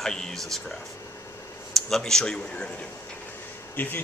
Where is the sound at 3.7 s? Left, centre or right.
Left.